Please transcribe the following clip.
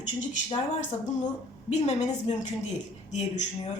Üçüncü kişiler varsa bunu bilmemeniz mümkün değil diye düşünüyorum.